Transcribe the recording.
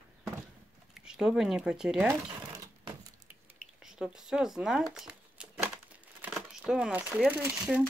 Чтобы не потерять, чтобы все знать, что у нас следующее.